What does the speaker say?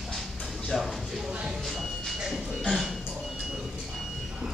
等一下。